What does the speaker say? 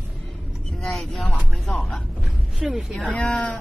现在已经往回走了。睡没睡？莹莹。